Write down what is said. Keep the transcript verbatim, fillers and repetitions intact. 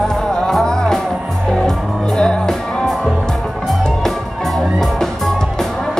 Yeah.